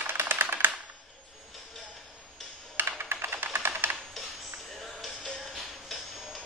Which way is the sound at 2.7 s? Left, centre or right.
Right.